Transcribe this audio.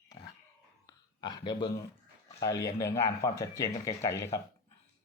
อ่ะเดี๋ยวเบิ่งรายละเอียดเนื้องานความชัดเจนกันไกลๆเลยครับ